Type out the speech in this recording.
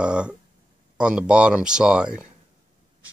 on the bottom side.